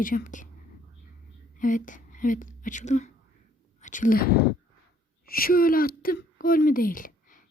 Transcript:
Ki. Evet, açıldı mı? Açıldı. Şöyle attım. Gol mü değil?